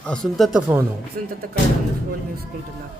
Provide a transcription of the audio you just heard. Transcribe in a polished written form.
ఆ సుంతత్త ఫోను. సుంతత్త కాడ ఉంది, ఫోన్ చూసుకుంటున్నా.